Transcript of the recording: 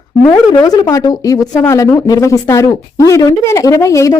3 రోజుల పాటు ఈ ఉత్సవాలను నిర్వహిస్తారు. ఈ 2025